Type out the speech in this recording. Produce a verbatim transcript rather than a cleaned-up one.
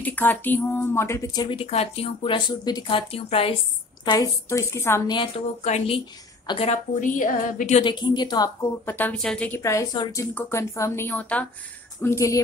दिखाती हूँ, model picture भी दिखाती हूँ, पूरा सूट भी दिखाती हूँ। प्राइस प्राइस तो इसके सामने है, तो काइंडली अगर आप पूरी वीडियो देखेंगे तो आपको पता भी चल जाएगी प्राइस, और जिनको कंफर्म नहीं होता उनके लिए।